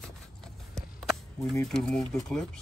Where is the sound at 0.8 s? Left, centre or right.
Centre.